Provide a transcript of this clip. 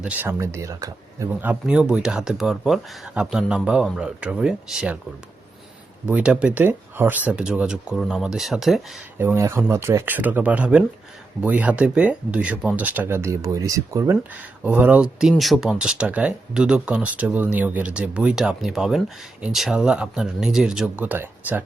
সামনে দিয়ে রাখা এবং আপনিও বইটা হাতে পাওয়ার পর আপনার নাম্বারও আমরা ওটা শেয়ার করব। বইটা পেতে হোয়াটসঅ্যাপে যোগাযোগ করুন আমাদের সাথে এবং এখন মাত্র 100 টাকা পাঠাবেন, বই হাতে পেয়ে 250 টাকা দিয়ে বই রিসিভ করবেন। ওভারঅল 350 টাকায় দুদক কনস্টেবল নিয়োগের যে বইটা আপনি পাবেন, ইনশাআল্লাহ আপনার নিজের যোগ্যতায় চাকরি।